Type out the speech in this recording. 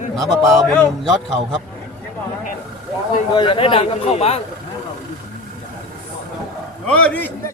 น้ำประปาบนยอดเขาครับ จะได้ดังกับเขาบ้าง